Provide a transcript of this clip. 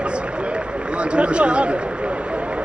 Ulan Hoş geldin.